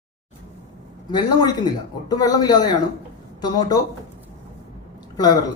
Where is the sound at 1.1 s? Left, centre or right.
Centre.